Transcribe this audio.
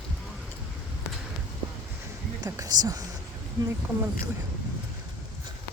Так, все, не коментую.